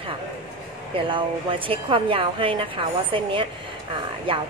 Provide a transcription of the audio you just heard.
ค่ะ เดี๋ยวเรามาเช็คความยาวให้นะคะว่าเส้นนี้ ยาว